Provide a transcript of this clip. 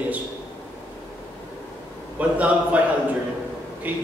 Is 1,500 kg.